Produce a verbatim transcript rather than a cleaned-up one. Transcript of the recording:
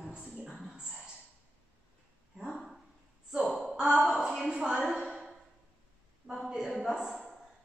Machst du die andere Seite. Ja? So, aber auf jeden Fall machen wir irgendwas.